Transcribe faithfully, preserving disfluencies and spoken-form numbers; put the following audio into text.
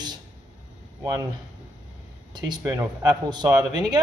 One teaspoon of apple cider vinegar.